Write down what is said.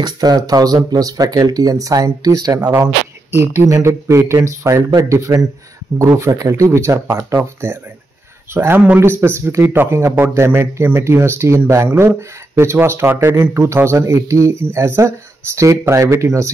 6,000 plus faculty and scientists, and around 1,800 patents filed by different group faculty which are part of their. So I'm only specifically talking about the Amity University in Bangalore, which was started in 2018 as a state private university.